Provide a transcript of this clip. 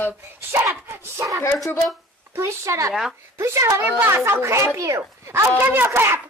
Shut up! Shut up! Paratroopa? Please shut up. Yeah? Please shut up. I'm your boss. I'll cramp you. I'll give you a cramp.